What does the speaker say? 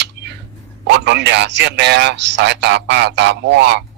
อุดหนุนยาเซียนแหน่ สายตาพร่าตามัว